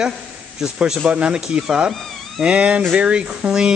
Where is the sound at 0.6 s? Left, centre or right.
Centre.